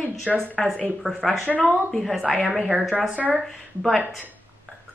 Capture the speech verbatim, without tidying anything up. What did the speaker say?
Just as a professional, because I am a hairdresser, but